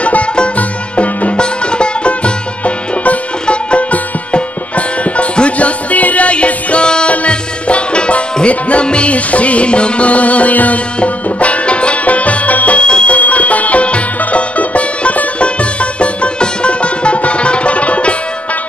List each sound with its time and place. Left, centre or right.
0.0 s music: left
1.3 s music: left
13.1 s music: left